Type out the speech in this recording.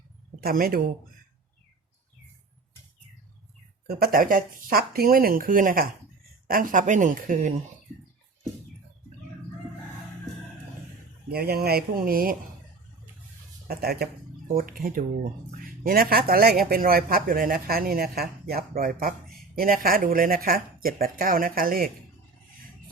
ทำให้ดู คือป้าแต๋วจะซับทิ้งไว้หนึ่งคืนนะคะ ตั้งซับไว้หนึ่งคืน เดี๋ยวยังไงพรุ่งนี้ ป้าแต๋วจะโพสต์ให้ดู นี่นะคะ ตอนแรกยังเป็นรอยพับอยู่เลยนะคะ นี่นะคะ ยับรอยพับ นี่นะคะ ดูเลยนะคะ789นะคะเลข